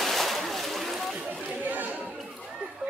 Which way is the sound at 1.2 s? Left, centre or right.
Right.